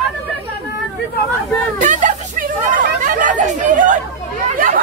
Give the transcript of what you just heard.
بندازش بیرون، بندازش بیرون.